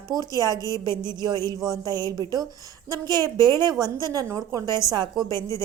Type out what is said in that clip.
ಪೂರ್ತಿಯಾಗಿ ಬೆಂದಿದೆಯೋ ಇಲ್ವೋ ಅಂತ ಹೇಳ್ಬಿಟ್ಟು. ನಮಗೆ ಬೇಳೆ ಒಂದನ್ನು ನೋಡಿಕೊಂಡ್ರೆ ಸಾಕು, ಬೆಂದಿದೆ.